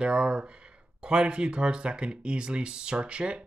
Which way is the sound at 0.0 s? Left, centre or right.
Right.